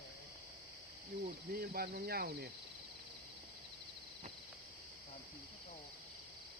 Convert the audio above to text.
อยู่นี่บ้านน้องเหย้านี่ 3 ปีก็โต